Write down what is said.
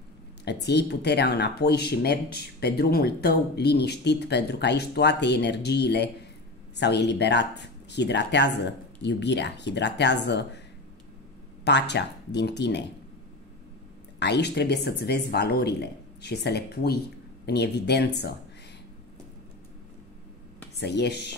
Îți iei puterea înapoi și mergi pe drumul tău liniștit, pentru că aici toate energiile s-au eliberat. Hidratează iubirea, hidratează pacea din tine. Aici trebuie să-ți vezi valorile și să le pui în evidență, să ieși.